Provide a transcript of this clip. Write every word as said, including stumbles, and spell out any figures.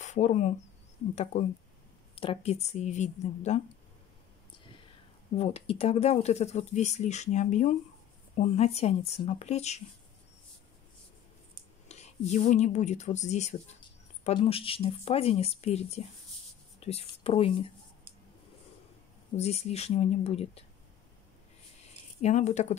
Форму такой трапециевидную, да. Вот. И тогда вот этот вот весь лишний объем, он натянется на плечи. Его не будет вот здесь вот в подмышечной впадине спереди, то есть в пройме. Вот здесь лишнего не будет. И она будет так вот.